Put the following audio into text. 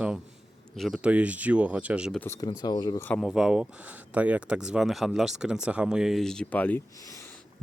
Żeby to jeździło chociaż, żeby to skręcało, żeby hamowało. Tak jak tak zwany handlarz skręca, hamuje, jeździ, pali.